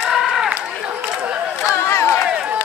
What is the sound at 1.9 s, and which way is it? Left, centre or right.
Run, left.